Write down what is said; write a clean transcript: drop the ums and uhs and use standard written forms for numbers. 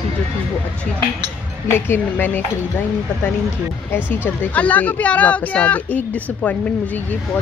जो थी वो अच्छी थी, लेकिन मैंने ख़रीदा ही नहीं, पता नहीं क्यों। ऐसे ही चलते चलते वापस आ गए। एक डिसअपॉइंटमेंट मुझे ये बहुत।